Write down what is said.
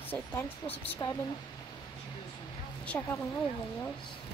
Say thanks for subscribing. Check out my other videos.